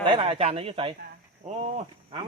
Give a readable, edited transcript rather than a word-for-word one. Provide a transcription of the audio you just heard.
ใส่ละอาจารย์นะอยู่ใส่โอ้เอา